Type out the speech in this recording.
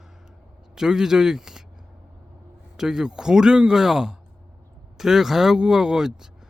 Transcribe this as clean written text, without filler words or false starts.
저기 고령가야 대가야국하고.